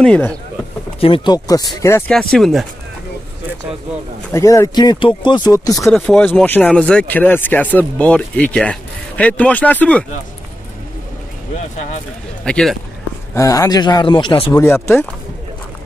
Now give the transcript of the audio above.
Yili 2009. Kraskasi bunda? Akalar, 2009, 30-40% mashinamizni kraskasi bor ekan. Qayerda mashinasi bu? Bu ham shaharniki. Akalar, Andijon shaharida mashinasi bo'lyapti.